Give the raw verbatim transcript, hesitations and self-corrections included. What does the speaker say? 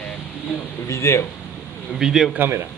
Video. Video camera.